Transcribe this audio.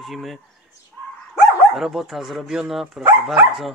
Zimy. Robota zrobiona, proszę bardzo.